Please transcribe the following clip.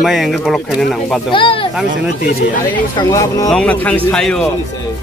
Mai ang block khaina nang badong tang sino tiriya nongna thang sayo.